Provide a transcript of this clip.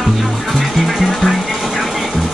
L'objectif a été neutralisé. Terminé.